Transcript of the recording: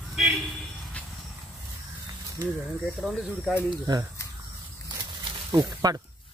ఇంకెక్కడ ఉంది చూడు కాయలు. పాడు.